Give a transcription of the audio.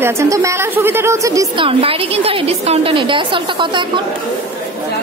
আছেন। তো মেলার সুবিধাটা হচ্ছে ডিসকাউন্ট, বাইরে কিন্তু আর এই ডিসকাউন্টটা নেই। ডায়াসলটা কত এখন?